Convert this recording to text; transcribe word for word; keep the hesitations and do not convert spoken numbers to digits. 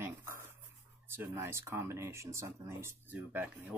It's a nice combination, something they used to do back in the old.